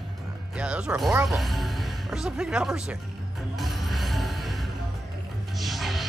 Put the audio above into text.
Yeah, those were horrible. Where's the big numbers here?